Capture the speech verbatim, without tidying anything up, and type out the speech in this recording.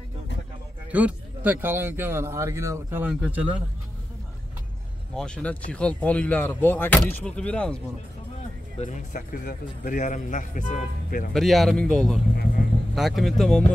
To'rtta kolonka, mana original kolonkachalar. Mashina chexol poliklari bor. Aka, necha pul qilib beramiz buni? Bir ming sakkiz yuz, bir yarim naqd bersa olib beraman. Bir yarim ming dollar. Dokumentda muammo.